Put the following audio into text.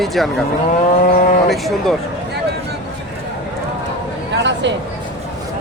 Friesian গাভী, অনেক সুন্দর। আছে।